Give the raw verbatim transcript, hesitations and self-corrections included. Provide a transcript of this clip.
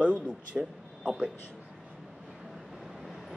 કયું દુઃખ છે? અપેક્ષા.